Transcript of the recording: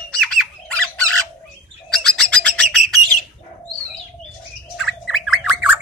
(no speech)